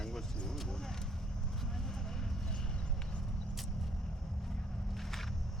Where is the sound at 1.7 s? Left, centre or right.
Centre.